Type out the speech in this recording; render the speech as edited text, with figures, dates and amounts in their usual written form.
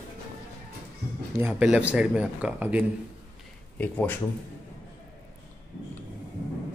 यहाँ पे left side में आपका अगेन एक वॉशरूम।